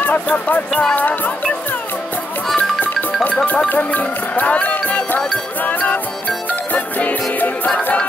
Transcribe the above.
Pasa, pasa. Pasa, pasa means touch, touch.